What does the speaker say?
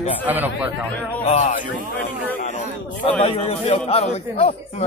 I'm in Eau Claire County. Oh, you're in O'Connell. I thought you were going to say O'Connell. I was like, oh.